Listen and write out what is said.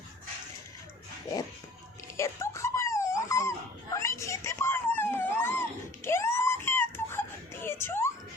এত খাবার আমি খেতে পারবো না বৌমা, কেন আমাকে এত খাবার দিয়েছো?